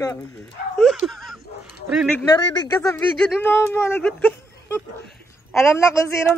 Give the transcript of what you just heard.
Rinig na rinig ka sa video ni Mama. Lagot ka. Alam na kung sino.